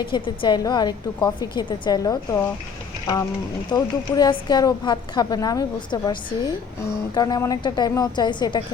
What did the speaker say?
খেতে চাইলো আর একটু কফি খেতে চাইলো। তো দুপুরে আজকে আর ও ভাত খাবে না, আমি বুঝতে পারছি, কারণ এমন একটা টাইমে ও চাইছে এটা।